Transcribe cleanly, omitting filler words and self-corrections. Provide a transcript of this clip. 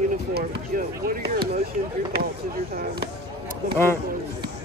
Uniform. What are your emotions, your thoughts as your time comes to a close?